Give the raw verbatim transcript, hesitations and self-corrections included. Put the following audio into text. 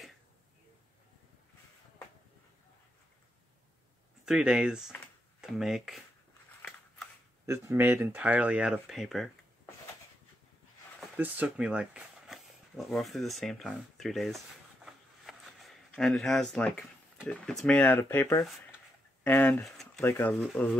Three days to make. It's made entirely out of paper. This took me like roughly the same time, three days. And it has like, it's made out of paper and like a, a